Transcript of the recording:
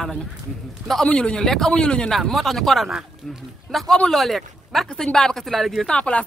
Nañu ndax amuñu lu ñu lekk, amuñu lu ñu naan, moo tax ñu corona. Ndax ko amul loo lekk, barke sëñ Babacar Sy laa la gis sans place.